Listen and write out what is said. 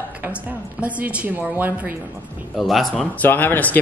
I was found. I'm about to do two more, one for you and one for me. Oh, last one. So I'm having to skip